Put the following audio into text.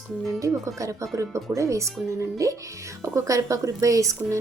వేసుకున్నానండి. ఒక కరివేపాకు రిబ్బ కూడా వేసుకున్నానండి. ఒక కరివేపాకు రిబ్బ వేసుకున్నాను.